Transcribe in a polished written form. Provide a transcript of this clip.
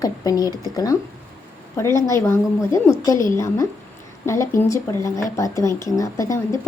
Cut பண்ணி எடுத்துக்கலாம். புடலங்காய் வாங்கும்போது முத்தல் இல்லாமல் நல்லா பிஞ்சு புடலங்காயை பார்த்து வாங்கிக்கோங்க. அப்போ தான் வந்து.